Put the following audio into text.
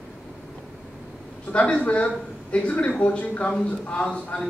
So that is where executive coaching comes as an